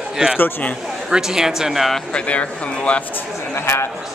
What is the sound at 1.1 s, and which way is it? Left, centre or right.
Speech, centre.